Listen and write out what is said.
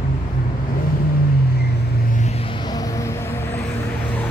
(no speech)